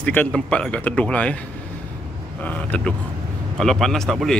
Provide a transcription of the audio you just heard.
Pastikan tempat agak teduh lah ya. Teduh. Kalau panas tak boleh.